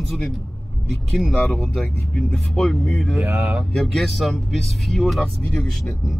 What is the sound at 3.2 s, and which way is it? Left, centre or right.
Speech, right.